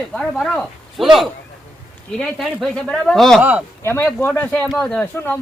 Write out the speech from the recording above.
બારો બારો. બોલો. ઈરાય ત્રણ ભાઈ છે, બરાબર? હા. એમાં એક ગોડો છે, એમાં શું નામ?